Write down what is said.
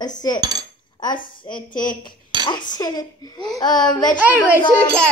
Acetic acid, vegetable gum. Anyways, who cares?